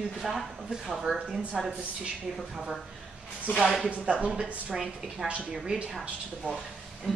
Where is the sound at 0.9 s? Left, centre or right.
Centre.